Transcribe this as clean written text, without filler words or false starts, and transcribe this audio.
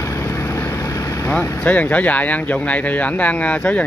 Đó, xới dần xới dài nha, vùng này thì ảnh đang xới dần.